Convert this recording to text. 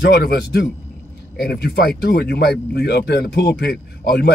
Majority of us do. And if you fight through it, you might be up there in the pulpit, or you might